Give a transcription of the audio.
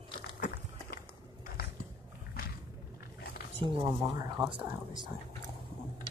Seems a little more hostile this time.